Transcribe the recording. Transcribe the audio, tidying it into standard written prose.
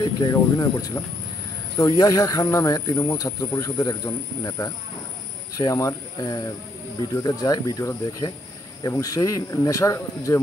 অভিনয় করছিলাম। তো ইয়াহিয়া খান নামে তৃণমূল ছাত্র পরিষদের একজন নেতা, সে আমার ভিডিওতে যায়, ভিডিওটা দেখে এবং সেই নেশার যে